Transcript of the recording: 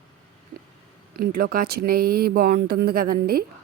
ఇంట్లో కాచిన నెయ్యి బాగుంటుంది కదండి.